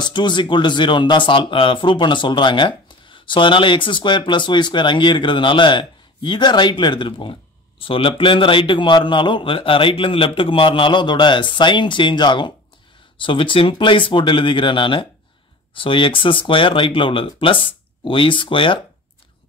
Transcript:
2 is equal to 0 தான் solve prove பண்ண சொல்கிறாங்க. ஸோ அதனால் x square plus y square அங்கேயே இருக்கிறதுனால இதை ரைட்டில் எடுத்துகிட்டு போங்க. ஸோ லெஃப்ட்லேருந்து ரைட்டுக்கு மாறினாலும் ரைட்லேருந்து லெஃப்ட்டுக்கு மாறினாலும் அதோட சைன் சேஞ்ச் ஆகும். So which implies போட்டு எழுதிக்கிறேன் நான். So X square ரைட்டில் உள்ளது plus Y square.